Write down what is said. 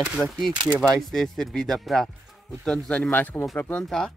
Essa daqui que vai ser servida para tanto os animais como para plantar.